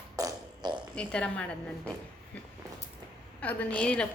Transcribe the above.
ಈ ಥರ ಮಾಡೋದ್ನಂತೆ. ಅದನ್ನೇನಿಲ್ಲ.